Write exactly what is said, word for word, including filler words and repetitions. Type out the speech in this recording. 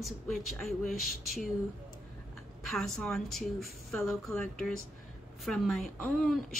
Which I wish to pass on to fellow collectors from my own.